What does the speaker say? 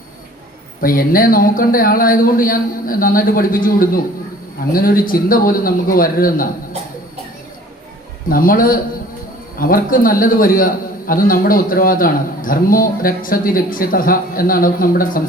അപ്പം എന്നെ നോക്കേണ്ട ആളായതുകൊണ്ട് ഞാൻ നന്നായിട്ട് പഠിപ്പിച്ചു വിടുന്നു, അങ്ങനെ ഒരു ചിന്ത പോലും നമുക്ക് വരരുതെന്നാണ്. നമ്മൾ അവർക്ക് നല്ലത് വരിക, അത് നമ്മുടെ ഉത്തരവാദിത്തമാണ്. ധർമ്മോ രക്ഷതി രക്ഷിതഃ എന്നാണ് നമ്മുടെ.